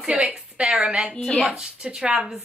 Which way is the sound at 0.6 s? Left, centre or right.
Centre.